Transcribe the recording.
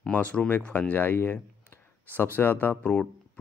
Mushroom एक fungi है। सबसे ज़्यादा।